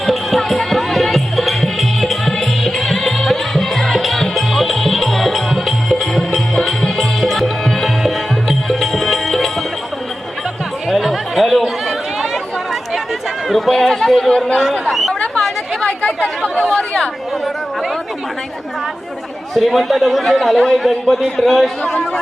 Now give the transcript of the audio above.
Hello hello, कृपया स्टेजवरनं एवढ्या पाळण्यातल्या बायका आहेत, त्यांनी फक्त वर या. श्रीमंत दगडूशेठ हलवाई गणपती ट्रस्ट.